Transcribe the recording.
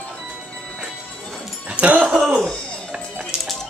No!